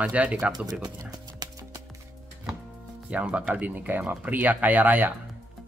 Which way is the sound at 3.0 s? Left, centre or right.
Right.